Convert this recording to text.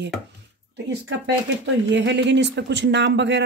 तो इसका पैकेट तो ये है, लेकिन इस पे कुछ नाम वगैरह।